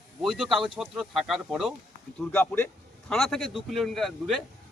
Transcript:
বৈধ কাগজপত্র থাকার পরেও দুর্গাপুরে থানা থেকে 2 কিলোমিটার দূরে।